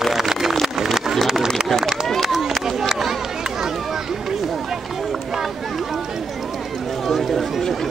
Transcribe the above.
Ti mando.